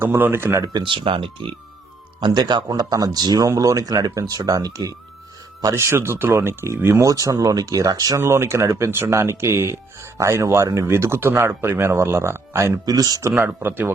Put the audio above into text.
మార్గంలోనికి నడిపించడానికి, అంతేకాకుండా తన జీవంలోనికి నడిపించడానికి, పరిశుద్ధతలోనికి, విమోచనలోనికి, రక్షణలోనికి నడిపించడానికి ఆయన వారిని వెతుకుతున్నాడు. ప్రియమైన వల్లరా, ఆయన పిలుస్తున్నాడు ప్రతి.